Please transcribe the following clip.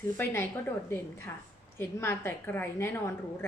ถือไปไหนก็โดดเด่นค่ะ เห็นมาแต่ไกลแน่นอนหรูหรา